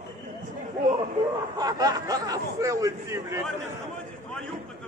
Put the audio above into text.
Целый блядь.